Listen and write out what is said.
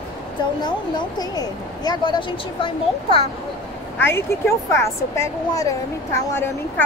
Então não tem erro. E agora a gente vai montar. Aí o que que eu faço? Eu pego um arame, tá? Um arame.